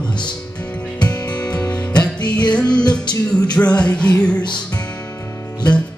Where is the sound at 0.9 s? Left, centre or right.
Centre.